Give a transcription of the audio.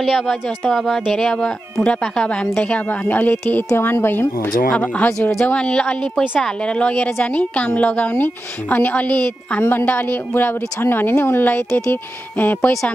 अब जस्तो अब धेरै अब बुढापाका अब हामीदेखि अब हामी अलि जवान भयौँ, अब हजुर जवानलाई अलि पैसा हालेर लगेर जाने, काम लगाउने, अनि अलि हामीभन्दा अलि बुढाबुढी छन् भने नि उनलाई त्यति पैसा।